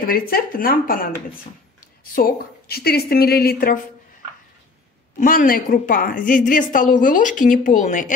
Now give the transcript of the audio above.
Этого рецепта нам понадобится сок 400 мл, манная крупа, здесь 2 столовые ложки неполные.